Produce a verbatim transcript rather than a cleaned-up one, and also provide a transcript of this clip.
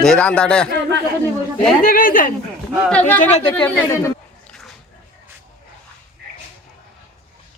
এই রান্দাটা। এই জায়গায় যান, এই জায়গায় দেখে।